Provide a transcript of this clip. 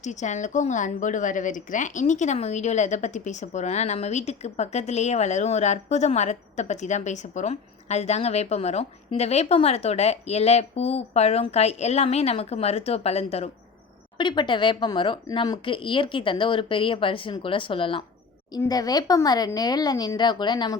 சேனலுக்கு உங்களை அன்போடு வரவேற்கிறேன். இன்றைக்கி நம்ம வீடியோவில் எதை பற்றி பேச போகிறோம்னா, நம்ம வீட்டுக்கு பக்கத்துலேயே வளரும் ஒரு அற்புத மரத்தை பற்றி தான் பேச போகிறோம். அதுதாங்க வேப்ப மரம். இந்த வேப்ப மரத்தோட இலை, பூ, பழம், காய் எல்லாமே நமக்கு மருத்துவ பலன் தரும். அப்படிப்பட்ட வேப்ப மரம் நமக்கு இயற்கை தந்த ஒரு பெரிய பரிசுன்னு கூட சொல்லலாம். இந்த வேப்ப மர நிழலில் நின்றால் கூட நமக்கு